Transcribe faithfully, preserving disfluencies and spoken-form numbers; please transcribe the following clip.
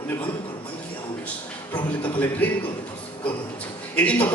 हामीले भन्नु पर्यो, मण्डली आउनुहोस्, प्रभुले तपाईँलाई प्रेम गर्नुपर्छ, गर्नुहुन्छ। यदि तपाईँ।